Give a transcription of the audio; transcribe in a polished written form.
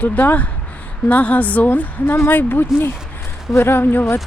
Туди на газон на майбутній виравнювати.